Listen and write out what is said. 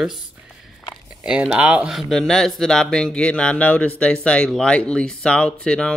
And all the nuts that I've been getting, I noticed they say lightly salted on